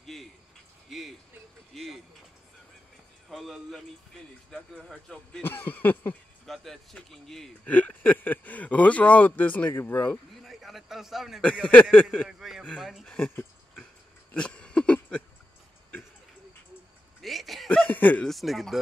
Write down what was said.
Yeah. Hold up, let me finish. That could hurt your business. Got that chicken, yeah. What's wrong with this nigga, bro? You know you gotta throw something in the video, make that bitch look really funny. Bitch. This nigga dumb.